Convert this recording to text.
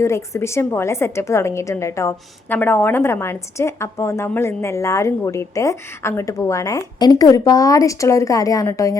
ഒരു എക്സിബിഷൻ പോലെ സെറ്റപ്പ് തുടങ്ങിയിട്ടുണ്ട് കേട്ടോ, നമ്മുടെ ഓണം പ്രമാണിച്ചിട്ട്. അപ്പോൾ നമ്മൾ ഇന്ന് എല്ലാവരും കൂടിയിട്ട് അങ്ങോട്ട് പോവാണേ. എനിക്ക് ഒരുപാട് ഇഷ്ടമുള്ള ഒരു കാര്യമാണ് കേട്ടോ.